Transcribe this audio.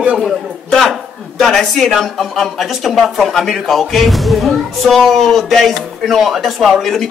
Dad, I said I just came back from America, okay? So there is, that's why let me.